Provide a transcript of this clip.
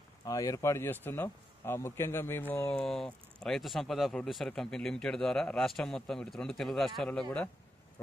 ఏర్పాటు చేస్తున్నాం. ముఖ్యంగా మేము రైతు సంపద producer company limited ద్వారా రాష్ట్రం మొత్తం ఇటు రెండు తెలుగు రాష్ట్రాలలో కూడా.